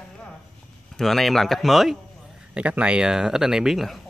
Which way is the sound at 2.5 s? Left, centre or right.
Right.